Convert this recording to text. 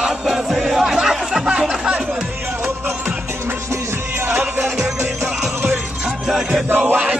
عباسية.